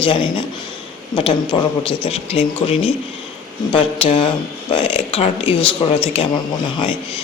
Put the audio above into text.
জানি না, বাট আমি পরবর্তীতে ক্লেম করিনি। But card use করা থেকে আমার মনে হয়।